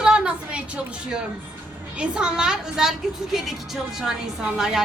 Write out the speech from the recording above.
Anlatmaya çalışıyorum. İnsanlar, özellikle Türkiye'deki çalışan insanlar yani.